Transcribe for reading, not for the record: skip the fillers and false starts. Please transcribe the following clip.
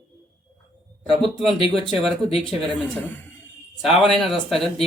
ప్రభుత్వం దిగొచ్చే వరకు దీక్ష విరమించను, చావనైనా రస్తా కానీ.